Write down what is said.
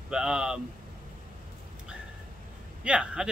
But yeah, I